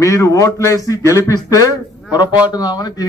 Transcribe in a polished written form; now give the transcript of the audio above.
మీరు ఓట్లేసి గెలిపిస్తే పొరపాటునామని దీనికి.